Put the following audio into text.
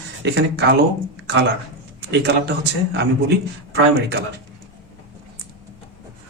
এখানে কালো কালার, এই কালারটা হচ্ছে আমি বলি প্রাইমারি কালার।